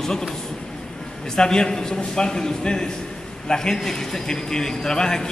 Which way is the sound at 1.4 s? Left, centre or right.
Centre.